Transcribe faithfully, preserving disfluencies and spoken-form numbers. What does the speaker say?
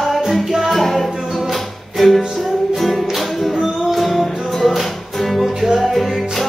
ได้แก้ตัวกับฉันที่เพิ่งรู้ตัว ว่าเคยได้